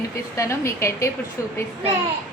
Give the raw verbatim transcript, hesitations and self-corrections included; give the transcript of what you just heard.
తినిపిస్తానో మీకైతే ఇప్పుడు చూపిస్తాను.